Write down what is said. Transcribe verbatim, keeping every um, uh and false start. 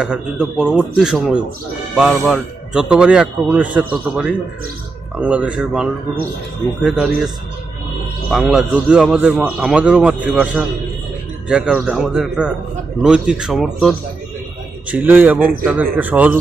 রাখার জন্য পরবর্তী সময়েও বারবার যতবারই আক্রমণ এসেছে ততবারই বাংলাদেশের মানুষগুলো রুখে দাঁড়িয়েছে। বাংলা যদিও আমাদের আমাদেরও মাতৃভাষা, যে কারণে আমাদের একটা নৈতিক সমর্থন ছিলই এবং তাদেরকে সহযোগিতা।